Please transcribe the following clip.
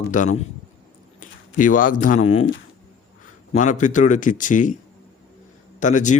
వాగ్దానం. ఈ వాగ్దానము మన పితరుడికిచ్చి తన.